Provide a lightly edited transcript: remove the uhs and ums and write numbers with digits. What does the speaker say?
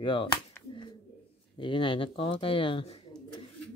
Rồi thì cái này nó có cái.